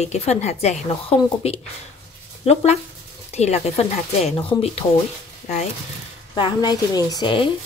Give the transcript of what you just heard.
Cái phần hạt dẻ nó không có bị lúc lắc thì là cái phần hạt dẻ nó không bị thối. Đấy. Và hôm nay thì mình sẽ